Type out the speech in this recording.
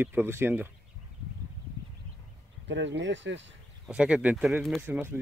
Produciendo? 3 meses. O sea que en 3 meses más.